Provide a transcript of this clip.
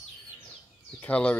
The colour